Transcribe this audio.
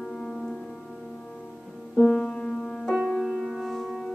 (no speech)